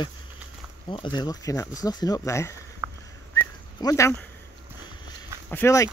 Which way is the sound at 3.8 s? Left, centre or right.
Centre.